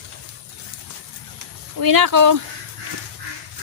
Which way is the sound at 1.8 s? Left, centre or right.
Right.